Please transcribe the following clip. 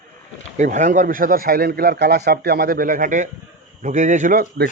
এই ভয়ঙ্কর বিষধর সাইলেন্ট কিলার কালা সাপটি আমাদের বেলেঘাটে ঢুকে গিয়েছিল।